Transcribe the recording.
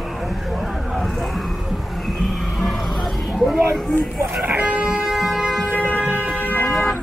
Olórí burúkú ara ẹ̀.